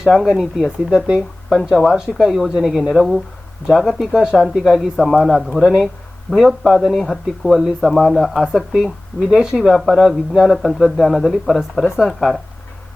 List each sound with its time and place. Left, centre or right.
0.0 s speech: centre
0.9 s speech: centre